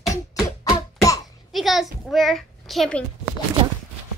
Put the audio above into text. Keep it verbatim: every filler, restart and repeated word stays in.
Into a bed. Because we're camping. Yeah. So.